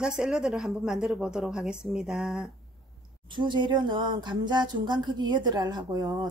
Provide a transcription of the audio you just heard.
감자 샐러드를 한번 만들어 보도록 하겠습니다. 주재료는 감자 중간 크기 8알 하고요.